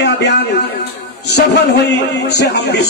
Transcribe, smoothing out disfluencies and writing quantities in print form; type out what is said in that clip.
अभियान सफल हुई से हम।